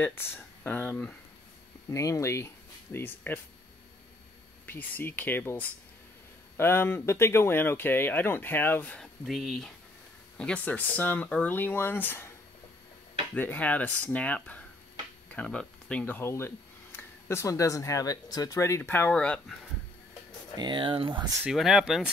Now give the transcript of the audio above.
Bits, namely these FPC cables, but they go in okay. I don't have the, I guess there's some early ones that had a snap kind of a thing to hold it. This one doesn't have it, so it's ready to power up, and let's see what happens.